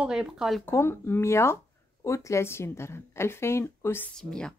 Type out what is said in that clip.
غيبقى لكم 130 درهم، 2600.